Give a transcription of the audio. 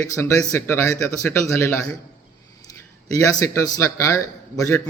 एक sunrise sector आहे, ते आता सेटल झालेलं आहे. तर या सेक्टर्सला काय बजेट?